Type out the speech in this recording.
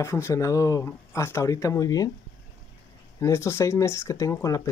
Ha funcionado hasta ahorita muy bien. En estos 6 meses que tengo con la